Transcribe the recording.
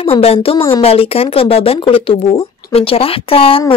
Membantu mengembalikan kelembaban kulit tubuh, mencerahkan,